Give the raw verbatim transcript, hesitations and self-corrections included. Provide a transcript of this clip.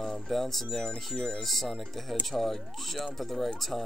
Um, bouncing down here as Sonic the Hedgehog, jump at the right time.